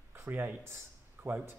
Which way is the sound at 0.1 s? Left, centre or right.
Right.